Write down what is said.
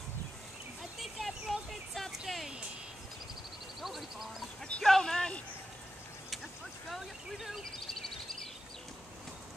I think I broke something. You'll be fine. Let's go, man. Yes, let's go. Yes, we do.